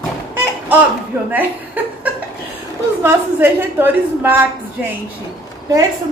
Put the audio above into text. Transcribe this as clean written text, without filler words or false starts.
É óbvio, né? Os nossos ejetores Max, gente.